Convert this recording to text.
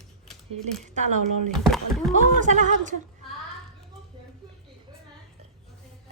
Heꞈ le, taˆ la law le. Oˇ, saˍ laˇ ha.